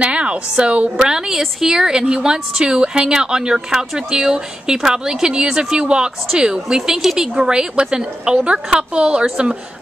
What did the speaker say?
Now. So Brownie is here and he wants to hang out on your couch with you. He probably could use a few walks too. We think he'd be great with an older couple or some